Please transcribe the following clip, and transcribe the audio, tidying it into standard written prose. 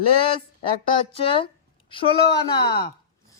Less একটা হচ্ছে 16 আনা।